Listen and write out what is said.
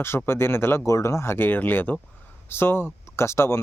ಲಕ್ಷ ರೂಪಾಯಿದು ಏನಿದೆಲ್ಲ ಗೋಲ್ಡನ್ನ ಹಾಗೆ ಇರಲಿ ಅದು. ಸೊ ಕಷ್ಟ ಬಂದಾಗ.